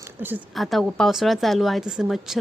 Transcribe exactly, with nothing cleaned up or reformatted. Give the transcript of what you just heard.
तसेच आता पावसाळा चालू आहे, तसेच मच्छर.